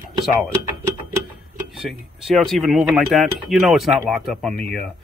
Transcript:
Solid. See how it's even moving like that? You know it's not locked up on the